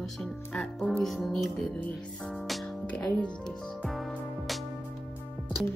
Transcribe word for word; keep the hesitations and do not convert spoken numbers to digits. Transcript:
I always need this. Okay, I use this.